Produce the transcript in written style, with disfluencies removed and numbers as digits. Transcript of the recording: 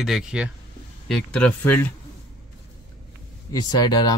देखिए एक तरफ फील्ड, इस साइड आराम।